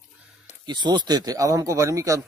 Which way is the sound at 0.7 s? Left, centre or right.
Right.